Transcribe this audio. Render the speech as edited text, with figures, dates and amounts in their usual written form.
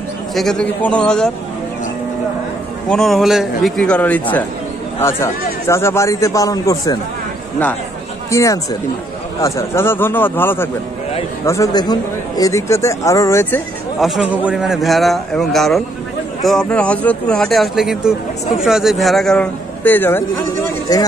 সেক্ষেত্রে কি 15,000? 15 হলে বিক্রি করার ইচ্ছা। আচ্ছা চাচা বাড়িতে পালন করছেন? না, কিনে আনছেন? আচ্ছা চাচা ধন্যবাদ, ভালো থাকবেন। দর্শক দেখুন এই দিকটাতে আরো রয়েছে অসংখ্য পরিমাণে ভেড়া এবং গারল। তো আপনারা হযরতপুর হাটে আসলে কিন্তু খুব সহজেই ভেড়া গারল পেয়ে যাবেন। এখানে।